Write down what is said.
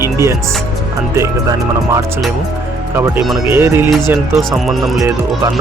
Indians అంతే, ఇంకా దాన్ని మనం మార్చలేము. కాబట్టి మనకు ఏ రిలీజియన్తో సంబంధం లేదు. ఒక అన్న.